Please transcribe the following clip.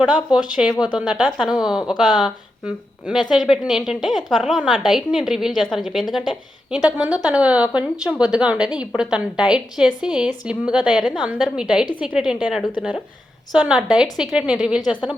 కూడా పోస్ట్ చేయబోతుందట. తను ఒక మెసేజ్ పెట్టింది ఏంటంటే, త్వరలో నా డైట్ నేను రివీల్ చేస్తానని చెప్పి. ఎందుకంటే ఇంతకుముందు తను కొంచెం బొద్దుగా ఉండేది, ఇప్పుడు తను డైట్ చేసి స్లిమ్గా తయారైంది. అందరూ మీ డైట్ సీక్రెట్ ఏంటి అని అడుగుతున్నారు. సో నా డైట్ సీక్రెట్ నేను రివీల్ చేస్తాను.